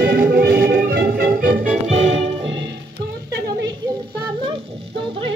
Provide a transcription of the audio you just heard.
Quand t'as nommé une femme, son vrai.